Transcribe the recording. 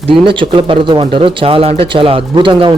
దీన్నే చుక్కల పర్వతం అంటారు. చాలా అంటే చాలా అద్భుతంగా.